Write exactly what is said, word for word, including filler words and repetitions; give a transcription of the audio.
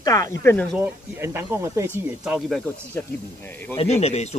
佮伊变成说，伊缘当讲的废气会走入来，阁直接入去，会恁会袂顺。